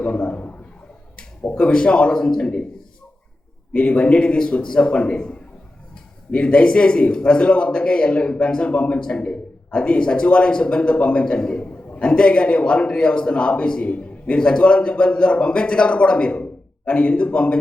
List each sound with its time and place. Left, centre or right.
0.0 s a sound: left
1.5 s a man's voice: centre
3.7 s a man's voice: left